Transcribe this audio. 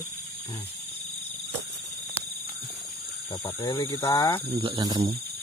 Dapat lele kita. Enggak sentermu.